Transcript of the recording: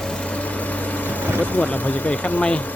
เบิดงวดแล้วพอจะได้คันใหม่